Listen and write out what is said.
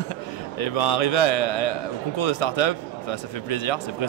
Et ben arriver au concours de start-up, ça fait plaisir, c'est